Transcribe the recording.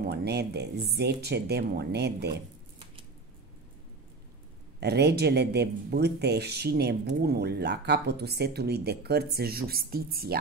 Monede, 10 de monede, regele de bâte și nebunul la capătul setului de cărți, justiția.